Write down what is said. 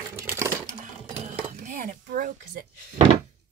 Oh man, it broke because it.